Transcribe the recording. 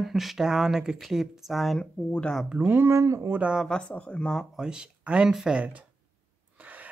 Sterne geklebt sein oder Blumen oder was auch immer euch einfällt.